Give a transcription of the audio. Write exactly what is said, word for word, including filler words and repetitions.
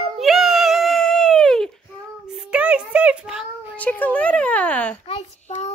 Yay! Sky saved Chickaletta.